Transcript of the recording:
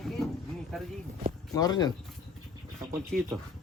Ini karji ini. Nukarin yan? Sa Conchito.